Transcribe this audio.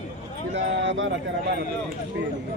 तिला 12, 13, 12, 13 पेली.